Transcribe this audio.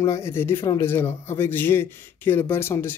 Là était différent de 0, avec G qui est le barycentre de.